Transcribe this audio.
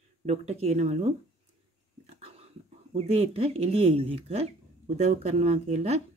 Doctor කියනවලු උදේට එළියේ ඉන්න එක උදව් කරනවා කියලා.